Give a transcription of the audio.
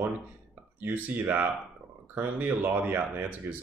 You see that currently a lot of the Atlantic is